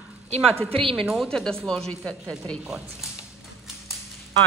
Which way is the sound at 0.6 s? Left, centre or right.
Right.